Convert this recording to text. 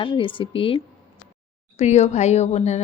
Recipe. প্রিয় ভাই ও বোনেরা।